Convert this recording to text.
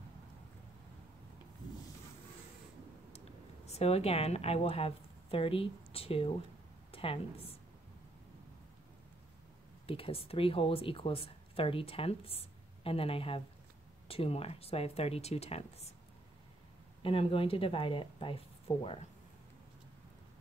So again, I will have 32 tenths because 3 wholes equals 30 tenths, and then I have 2 more, so I have 32 tenths. And I'm going to divide it by 4.